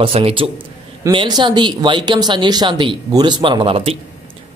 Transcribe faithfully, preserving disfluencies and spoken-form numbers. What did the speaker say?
പ്രസംഗിച്ചു. മേൽശാന്തി വൈക്കം സനീഷ് ശാന്തി ഗുരുസ്മരണ നടത്തി.